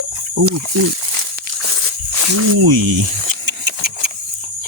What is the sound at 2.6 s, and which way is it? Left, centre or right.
Speech, right.